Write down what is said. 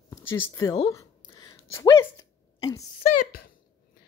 Just fill, twist, and sip.